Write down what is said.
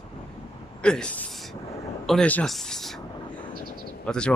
うっす。お願いします。私も。